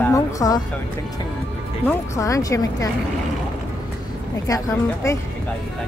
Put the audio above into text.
Mong khó anh chị mình cả. Mình cả không biết.